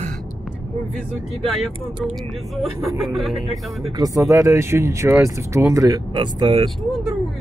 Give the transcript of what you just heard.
Увезу тебя, я в тундру увезу. В Краснодаре еще ничего, если в тундре оставишь. Тундру.